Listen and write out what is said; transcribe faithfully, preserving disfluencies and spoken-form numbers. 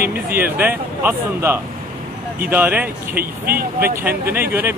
Yerde aslında idare keyfi ve kendine göre.